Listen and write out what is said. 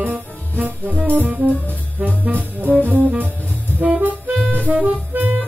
(no speech)